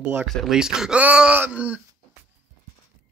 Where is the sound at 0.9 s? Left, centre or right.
Right.